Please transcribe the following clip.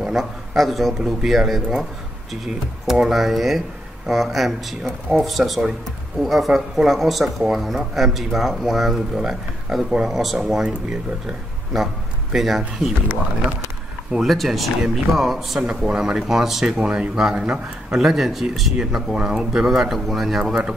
ပေါ့နော်။အဲ့ဒါဆိုကျွန်တော်ဘယ်လိုပေးရလဲဆိုတော့ဒီ column ရဲ့ mg offset, sorry, of column offset ခေါ်တာနော် mg ပါ1လို့ပြောလိုက်။အဲ့ဒါ column offset 1ယူပြီးအတွက်နော်ပညာညှိပြီးသွားတယ်နော်။ဟိုလက်ကျန်ရှိတဲ့မိဘ12 column မှာဒီကောင်10 column ယူရတယ်နော်။လက်ကျန်ကြီးရှိတဲ့2 column ကိုဘယ်ဘက်က1 column ညာဘက်က1